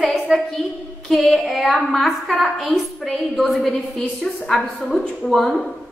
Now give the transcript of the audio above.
É esse daqui, que é a máscara em spray 12 benefícios Absolute One.